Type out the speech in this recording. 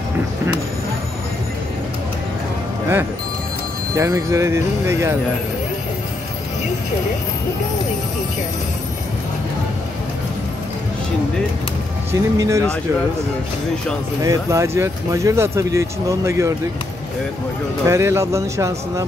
Heh. Gelmek üzere dedim ve geldi. You've triggered the bowling feature. Şimdi Şimdi minör istiyoruz. lacivert arıyoruz sizin şansınıza. Evet, lacivert majör de atabiliyor içinde, onu da gördük. Evet, majör da. Feryal ablanın şansına.